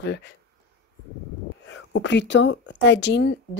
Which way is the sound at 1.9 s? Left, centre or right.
Left.